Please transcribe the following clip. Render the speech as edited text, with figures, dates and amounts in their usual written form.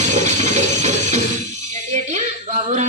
ఏంటి బాబు?